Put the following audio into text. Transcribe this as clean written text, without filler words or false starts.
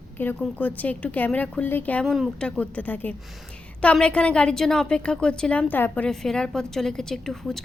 কীরকম করছে, একটু ক্যামেরা খুললেই কেমন মুখটা করতে থাকে। তো আমরা এখানে গাড়ির জন্য অপেক্ষা করছিলাম, তারপরে ফেরার পথে চলে গেছি একটু ফুচকা।